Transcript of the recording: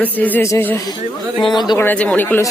মোমোর দোকান আছে মণিকুল।